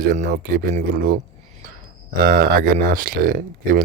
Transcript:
জন্য কেবিনগুলো আগে না আসলে কেবিন।